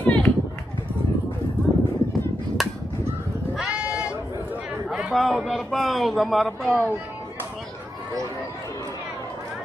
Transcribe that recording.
Out of bounds, out of bounds. I'm out of bounds.